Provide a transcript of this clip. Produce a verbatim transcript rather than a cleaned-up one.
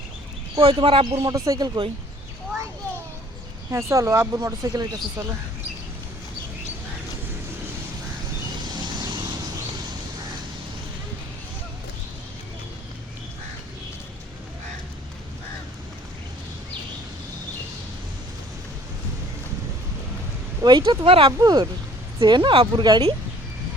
কই তোমার আব্বুর মোটরসাইকেল কই? হ্যাঁ চলো, আব্বুর মোটরসাইকেলের কাছে চলো। ওইটা তোমার আব্বুর? চেনো আব্বুর গাড়ি?